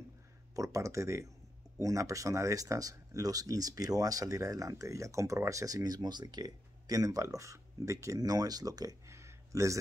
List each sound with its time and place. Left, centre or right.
0.6 s speech: right